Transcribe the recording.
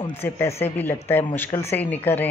उनसे पैसे भी लगता है मुश्किल से ही निकल रहे।